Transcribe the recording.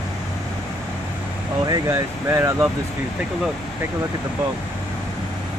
Oh, hey guys, man, I love this view. Take a look. Take a look at the boat.